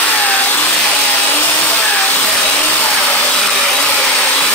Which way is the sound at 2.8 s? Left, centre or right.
Centre.